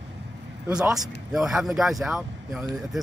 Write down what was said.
It was awesome, having the guys out, at this.